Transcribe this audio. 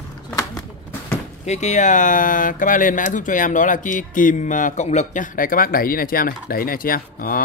Các bác lên mã giúp cho em đó là cái kìm cộng lực nhá. Đây các bác đẩy đi này cho em này, đẩy này cho em. Đó.